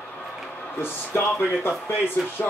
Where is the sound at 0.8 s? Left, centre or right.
Left.